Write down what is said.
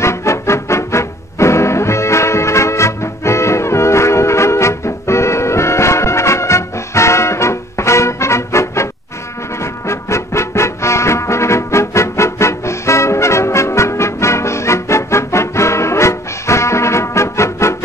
(no speech)